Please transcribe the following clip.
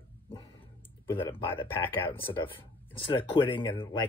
We let him buy the pack out instead of quitting and like